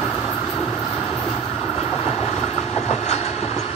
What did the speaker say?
(no speech)